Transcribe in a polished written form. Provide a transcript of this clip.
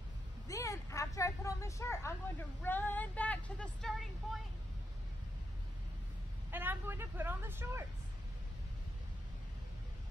Then after I put on the shirt, I'm going to run back to the starting point and I'm going to put on the shorts.